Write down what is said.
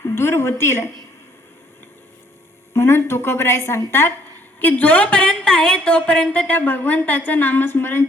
दूर होतील. म्हणून तुकोबाराय सांगतात की जोपर्यंत आहे तोपर्यंत त्या भगवंताचं नामस्मरण.